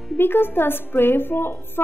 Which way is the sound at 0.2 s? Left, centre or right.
Left.